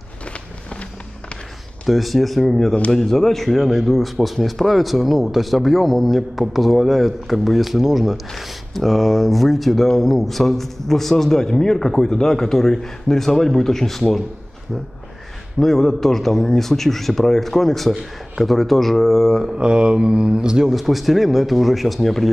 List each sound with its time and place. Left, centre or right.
1.9 s speech: centre
15.6 s speech: centre
19.5 s speech: centre
20.7 s speech: centre